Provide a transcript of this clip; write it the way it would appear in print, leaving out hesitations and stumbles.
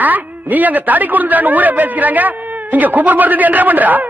நீ அங்க தடி குடுந்தான்னு ஊரே பேசிக்கிறாங்க, இங்க குப்புறப்படுத்திட்டு என்ன பண்ற?